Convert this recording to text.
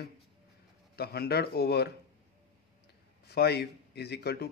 تاں 100 over 5 is equal to.